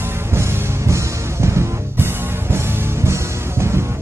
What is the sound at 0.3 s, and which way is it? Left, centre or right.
Music, right.